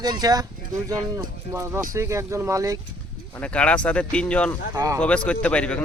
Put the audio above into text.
গেছে দুজন রসিক, একজন মালিক। মানে কাড়ার সাথে তিনজন প্রবেশ করতে পারবে।